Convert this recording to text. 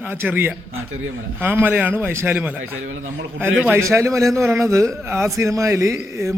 ആ ചെറിയ ചെറിയ മല. ആ മലയാണ് വൈശാലി മല. വൈശാലി മല നമ്മൾ അതായത് വൈശാലി മല എന്ന് പറയുന്നത് ആ സിനിമയിൽ.